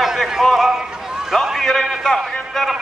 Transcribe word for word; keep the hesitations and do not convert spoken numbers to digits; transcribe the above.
Voorrang. Dan vier eenentachtig en dertig.